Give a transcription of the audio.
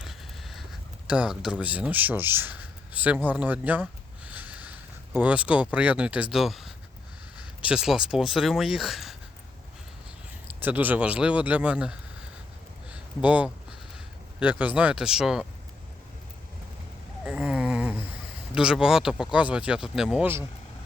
Так, друзі, ну що ж, всім гарного дня. Обов'язково приєднуйтесь до числа спонсорів моїх. Це дуже важливо для мене. Бо, як ви знаєте, що дуже багато показувати я тут не можу.